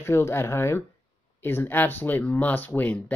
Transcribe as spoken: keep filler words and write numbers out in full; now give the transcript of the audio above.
Sheffield at home is an absolute must-win.